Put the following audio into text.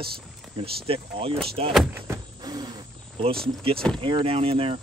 You're going to stick all your stuff, get some air down in there.